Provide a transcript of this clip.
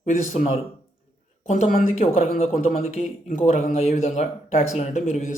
విధిస్తున్నారు? కొంతమందికి ఒక రకంగా, కొంతమందికి ఇంకొక రకంగా ఏ విధంగా ట్యాక్స్లు అనేవి మీరు విధిస్తున్నారు?